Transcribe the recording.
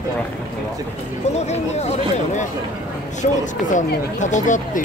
この辺にあれだよね、松竹さんの角座って。